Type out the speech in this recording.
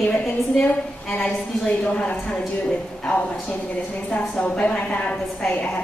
Favorite things to do, and I just usually don't have enough time to do it with all my strength and conditioning stuff. So right when I found out this fight, I had